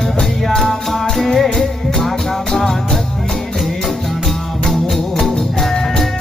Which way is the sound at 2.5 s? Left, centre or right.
Centre.